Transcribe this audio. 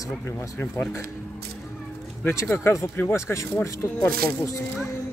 Să vă plimbați prin parc? De ce căcat vă plimbați ca și cum ar fi tot parcul al vostru?